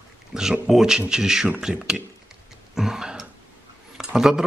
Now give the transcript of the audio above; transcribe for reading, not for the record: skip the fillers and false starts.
Даже очень чересчур крепкий. Отодрал.